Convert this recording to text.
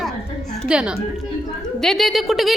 दे ना, दे दे दे, कुठे गेली?